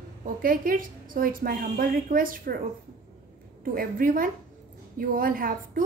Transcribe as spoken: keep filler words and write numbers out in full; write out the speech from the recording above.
Okay kids, so it's my humble request for, to everyone. You all have to.